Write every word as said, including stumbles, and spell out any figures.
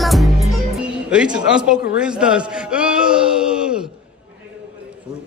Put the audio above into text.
He just unspoken riz dust. Ugh.